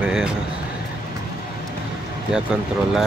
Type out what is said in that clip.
Ver, ya controlar.